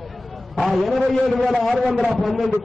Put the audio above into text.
ఆ 87,612.